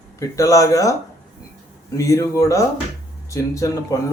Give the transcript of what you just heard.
పిట్టలాగా మీరు కూడా చిన్న చిన్న పనులు.